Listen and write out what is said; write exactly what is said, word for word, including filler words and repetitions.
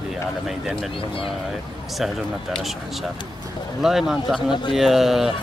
على ميداننا اللي هما يسهلوا لنا الترشح ان شاء الله. والله معناتها إحنا في.